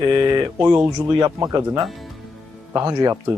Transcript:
O yolculuğu yapmak adına daha önce yaptığım